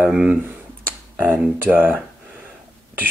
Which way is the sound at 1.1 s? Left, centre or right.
Right.